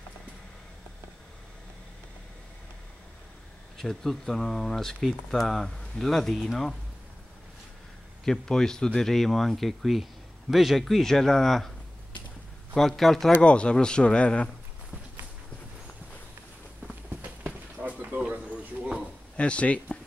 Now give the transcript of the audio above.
C'è tutta una scritta in latino che poi studieremo anche qui. Invece qui c'era qualche altra cosa, professore, era? Eh sì.